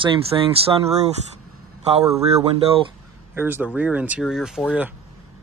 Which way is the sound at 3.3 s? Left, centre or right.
Centre.